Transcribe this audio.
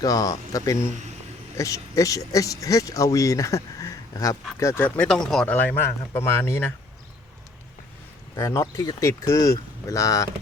ก็จะเป็น HRV นะครับ ก็จะไม่ต้องถอดอะไรมากครับ ประมาณนี้นะ แต่น็อตที่จะติดคือเวลา